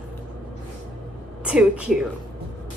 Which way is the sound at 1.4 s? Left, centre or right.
Centre.